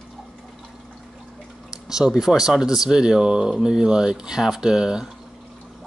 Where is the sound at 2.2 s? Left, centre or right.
Centre.